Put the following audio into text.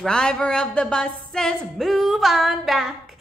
Driver of the bus says, move on back.